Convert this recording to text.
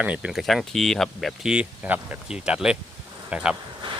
นี่เป็นกระชังทีนะครับแบบที่นะครับแบบที่จัดเลย นะครับ